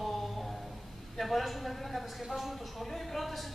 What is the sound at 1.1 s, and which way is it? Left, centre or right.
A woman's voice, centre.